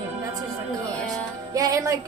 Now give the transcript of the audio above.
That's his like colors. Yeah, and like.